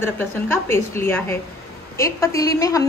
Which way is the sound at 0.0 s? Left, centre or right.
Centre.